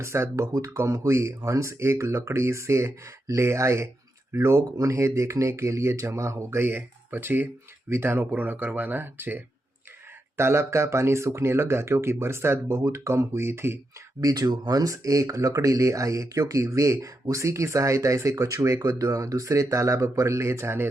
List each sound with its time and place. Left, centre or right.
0.0 s speech: right
14.2 s speech: right
14.8 s speech: right